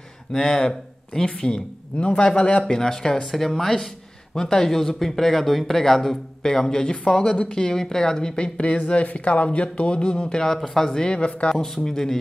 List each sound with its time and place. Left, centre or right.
0.3 s a man's voice: centre
2.6 s a man's voice: centre
11.1 s a man's voice: left
11.4 s a man's voice: centre